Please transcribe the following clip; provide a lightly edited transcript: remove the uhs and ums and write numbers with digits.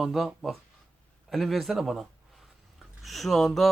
Anda bak. Elini versene bana. Şu anda.